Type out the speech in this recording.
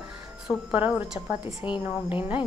சூப்பராக ஒரு சப்பாத்தி செய்யணும் அப்படின்னா.